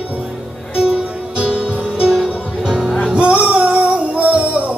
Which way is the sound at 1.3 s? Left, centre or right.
Right.